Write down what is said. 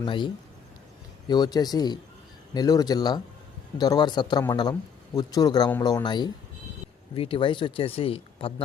ఉన్నాయి. ఇవి వచ్చేసి నెల్లూరు జిల్లా దొరవారి సత్రం మండలం ఉచ్చూరు గ్రామంలో ఉన్నాయి. వీటి వయసు వచ్చేసి 14.